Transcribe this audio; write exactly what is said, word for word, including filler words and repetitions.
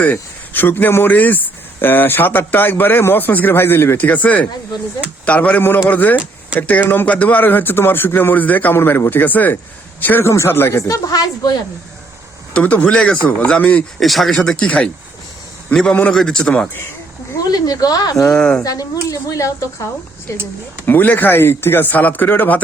শুকনো মরিচ আহ, সাত আটটা একবারে মস মস করে ভাইজে নিবে, ঠিক আছে? ভাজবো নিজে। তারপরে মনে করো যে একটা করে নমকা দেবো, আর হচ্ছে তোমার শুকনো মরিচ দিয়ে কামড় মারবো, ঠিক আছে? সেরকম স্বাদ লাগে খেতে। তো ভাজবই আমি। তুমি তো ভুলে গেছো যে আমি এই শাকের সাথে কি খাই, নিপা মনে করে দিচ্ছে তোমাকে। ভুলিনি গো, আমি হ্যাঁ। জানি মূল্যে মূল্যাও তো খাও সেজন্য। মুলে খাই, ঠিক আছে, সালাদ করে ওটা ভাত।